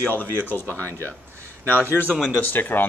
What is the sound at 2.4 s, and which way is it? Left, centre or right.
Speech, left.